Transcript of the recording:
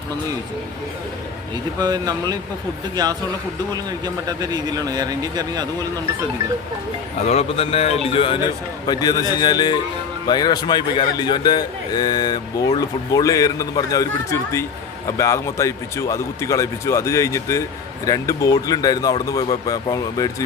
എന്ന് ചോദിച്ചു. ഇതിപ്പോൾ നമ്മളിപ്പോൾ ഫുഡ്, ഗ്യാസുള്ള ഫുഡ് പോലും കഴിക്കാൻ പറ്റാത്ത രീതിയിലാണ്. എയർ ഇന്ത്യക്ക് ഇറങ്ങി അതുപോലും നമ്മൾ ശ്രദ്ധിക്കണം. അതോടൊപ്പം തന്നെ ലിജോന് പറ്റിയെന്ന് വെച്ച് കഴിഞ്ഞാൽ ഭയങ്കര വിഷമമായി പോയി. കാരണം ലിജോന്റെ ഫുട്ബോളിൽ ഏറുണ്ടെന്ന് പറഞ്ഞ് അവർ പിടിച്ചു നിർത്തി, ആ ബാഗ് മൊത്തം അഴിപ്പിച്ചു, അത് കുത്തി കളയിപ്പിച്ചു. അത് കഴിഞ്ഞിട്ട് 2 ബോട്ടിലുണ്ടായിരുന്നു, അവിടെ നിന്ന് മേടിച്ച്.